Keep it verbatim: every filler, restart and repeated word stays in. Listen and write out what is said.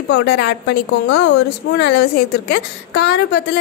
Powder add பண்ணிக்கோங்க. ஒரு spoon அளவு சேர்த்துருக்கேன். காரம் பத்தல.